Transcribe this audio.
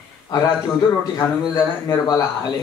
राति हुँदो रोटी खानु मिल्दैन, मेरो पाला हाले।